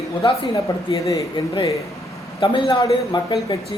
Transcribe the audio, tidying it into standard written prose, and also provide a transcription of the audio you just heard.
உதாசீனப்படுத்தியது என்று தமிழ்நாடு மக்கள் கட்சி.